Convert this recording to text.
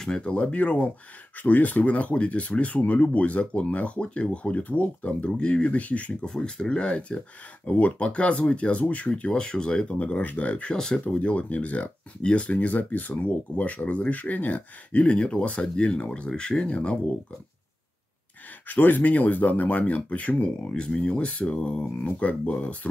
Это лоббировал, что если вы находитесь в лесу на любой законной охоте, выходит волк, там другие виды хищников, вы их стреляете, вот, показываете, озвучиваете, вас еще за это награждают. Сейчас этого делать нельзя. Если не записан волк в ваше разрешение или нет у вас отдельного разрешения на волка. Что изменилось в данный момент? Почему изменилась, ну, как бы,